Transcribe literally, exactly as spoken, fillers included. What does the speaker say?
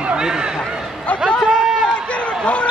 That's it!